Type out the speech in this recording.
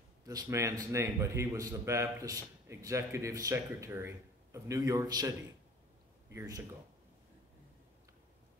This man's name, but he was the Baptist Executive Secretary of New York City years ago.